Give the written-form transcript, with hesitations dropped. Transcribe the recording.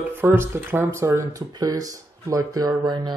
First, the clamps are into place like they are right now.